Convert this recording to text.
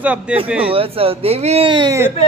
What's up, David? What's up, David?